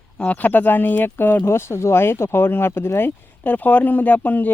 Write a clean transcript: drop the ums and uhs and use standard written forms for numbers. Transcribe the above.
खताचा आणि एक डोस जो आहे तो फवारणीमार्फत दिला आहे. तर फवारणीमध्ये आपण जे